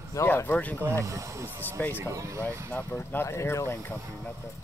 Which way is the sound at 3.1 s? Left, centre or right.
Left.